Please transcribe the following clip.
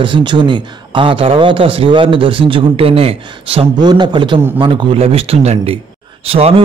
దర్శించుకుని ఆ తర్వాత శ్రీవారిని దర్శించుకుంటేనే సంపూర్ణ ఫలితం మనకు లభిస్తుందండి. స్వామి.